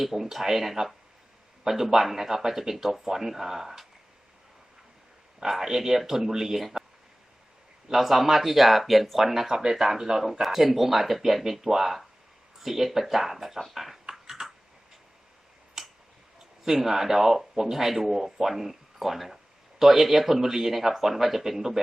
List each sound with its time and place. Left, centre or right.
0.0 s a man's voice: centre
5.4 s a man's voice: centre
7.9 s a man's voice: centre
14.1 s a sound: centre
15.8 s a sound: centre
16.6 s a man's voice: centre